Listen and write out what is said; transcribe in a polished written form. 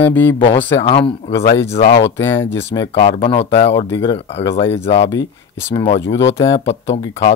में भी बहुत से अहम ग़िज़ाई अज्ज़ा होते हैं जिसमें कार्बन होता है और दीगर ग़िज़ाई अज्ज़ा भी इसमें मौजूद होते हैं। पत्तों की खाद।